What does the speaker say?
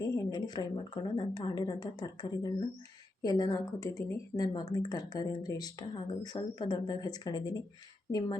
ಎಣ್ಣೆಲಿ ಫ್ರೈ ಮಾಡಿಕೊಂಡು ನಾನು ತಗೊಂಡಿರೋಂಥ ತರಕಾರಿಗಳನ್ನ ಎಲ್ಲನೂ ಹಾಕೋತಿದ್ದೀನಿ. ನನ್ನ ಮಗನಿಗೆ ತರಕಾರಿ ಅಂದರೆ ಇಷ್ಟ, ಹಾಗಾಗಿ ಸ್ವಲ್ಪ ದೊಡ್ಡದಾಗಿ ಹೆಚ್ಕೊಂಡಿದ್ದೀನಿ. ನಿಮ್ಮ.